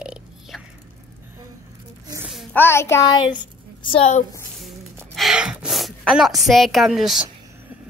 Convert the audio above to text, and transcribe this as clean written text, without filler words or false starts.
Alright, guys. So, I'm not sick. I'm just